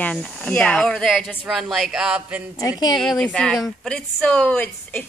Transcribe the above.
And back. Yeah, over there, just run like up and to the I can't really see peak and back. them. But it's.